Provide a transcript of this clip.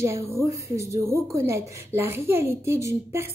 Refuse de reconnaître la réalité d'une personne.